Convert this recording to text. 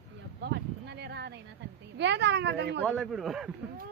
అబ్బా పట్టుకున్నా లేరా నైనా తండ్రి. వేదానం కదా. పోలే ఇప్పుడు.